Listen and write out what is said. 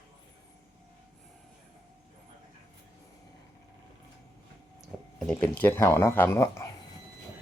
อันนี้เป็นเกสต์เฮาส์เนาะครับเนาะ